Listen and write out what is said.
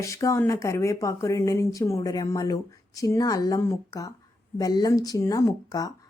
ఫ్రెష్గా ఉన్న కరివేపాకు 2 నుంచి 3 రెమ్మలు, చిన్న అల్లం ముక్క, బెల్లం చిన్న ముక్క.